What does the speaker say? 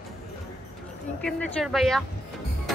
ఇంకెందు చూడు భయ్యా.